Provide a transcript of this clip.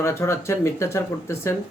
ছড়াচ্ছেন, মিথ্যাচার করতেছেন।